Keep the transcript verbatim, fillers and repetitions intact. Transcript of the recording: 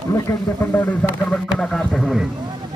लेकिन डिफेंडर इस आक्रमण को नकारते हुए।